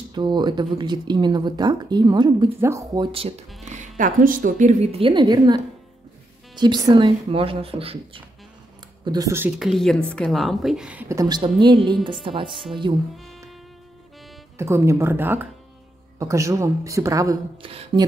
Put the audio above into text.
Что это выглядит именно вот так и, может быть, захочет. Так, ну что, первые две, наверное, типсоны можно сушить. Буду сушить клиентской лампой, потому что мне лень доставать свою. Такой у меня бардак. Покажу вам всю правду. Мне